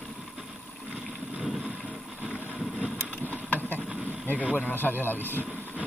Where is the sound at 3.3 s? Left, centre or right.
Left.